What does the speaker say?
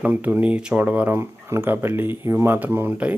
తుని, చోడవరం, అనకాపల్లి ఇవి మాత్రమే ఉంటాయి.